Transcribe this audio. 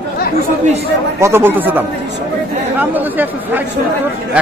220। কত বলতেছে দাম? দাম বলতেছে 160-70।